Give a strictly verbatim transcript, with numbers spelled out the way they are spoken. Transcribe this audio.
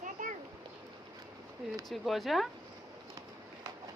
এই হচ্ছে গজা।